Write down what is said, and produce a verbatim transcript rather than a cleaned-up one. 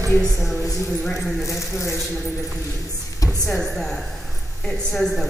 Do so is even written in the Declaration of Independence. It says that it says that.